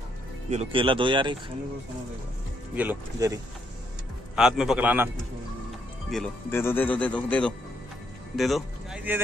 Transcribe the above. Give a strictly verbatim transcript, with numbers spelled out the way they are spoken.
ये लो केला दो यार एक, ये लो जरी हाथ में पकड़ाना, ये लो दे दो दे दो दे दो दे दो दे दो। ये।